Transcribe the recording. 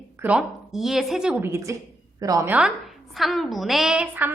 그럼 2의 세제곱이겠지? 그러면 3분의 3.